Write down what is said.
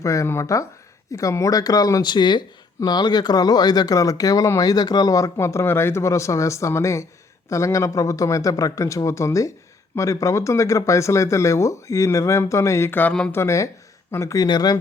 అనమాట. ఇక 3 ఎకరాల నుంచి 4 ఎకరాలు, 5 ఎకరాలు, కేవలం 5 ఎకరాల వరకు మాత్రమే రైతు భరోసా వేస్తామని తెలంగాణ ప్రభుత్వం అయితే ప్రకటించబోతుంది. మరి ప్రభుత్వం దగ్గర పైసలు అయితే లేవు. ఈ నిర్ణయంతోనే, ఈ కారణంతోనే మనకు ఈ నిర్ణయం.